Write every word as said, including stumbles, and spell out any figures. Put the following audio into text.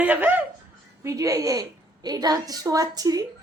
যাবে ভিডিও। এই যে এইটা হচ্ছে শোয়াচ্ছি।